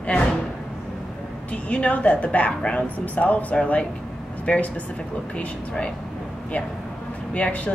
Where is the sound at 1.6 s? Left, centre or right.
Left.